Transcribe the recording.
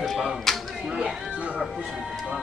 The bottom. It's not hard pushing the bottom.